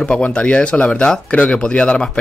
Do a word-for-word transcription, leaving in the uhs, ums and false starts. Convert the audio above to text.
Aguantaría eso, la verdad. Creo que podría dar más.